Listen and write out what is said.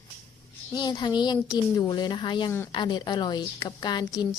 นี่ทางนี้ยังกินอยู่เลยนะคะ ยังอร่อยอร่อยกับการกิน